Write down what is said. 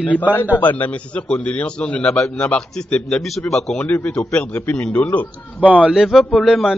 Libanda. Banda, mes sincères condoléances na baartiste na biso mpe bacongolais mpe toperdre mpe Mindondo. Bon, le vrai problème.